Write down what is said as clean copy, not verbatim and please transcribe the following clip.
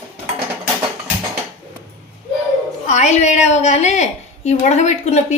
Oil వేడవగానే ఈ ఉడకబెట్టుకున్న.